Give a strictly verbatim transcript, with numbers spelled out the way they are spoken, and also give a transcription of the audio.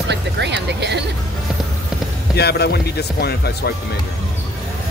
Swipe the grand again. Yeah, but I wouldn't be disappointed if I swiped the major.